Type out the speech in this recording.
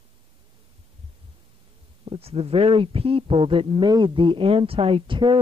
It's the very people that made the anti-terrorism.